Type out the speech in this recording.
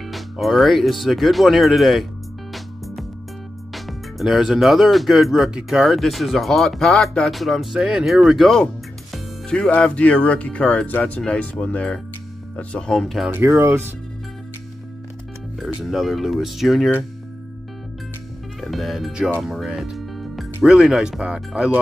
All right, this is a good one here today. And there's another good rookie card. This is a hot pack. That's what I'm saying. Here we go. Two Avdija rookie cards. That's a nice one there. That's the Hometown Heroes. There's another Lewis Jr. And then Ja Morant. Really nice pack. I love